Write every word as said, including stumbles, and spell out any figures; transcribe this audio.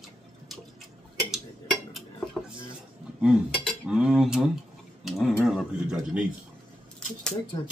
Mm. Mm-hmm. Mm-hmm. A piece of Dungeness. Steak.